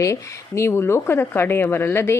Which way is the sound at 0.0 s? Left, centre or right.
Left.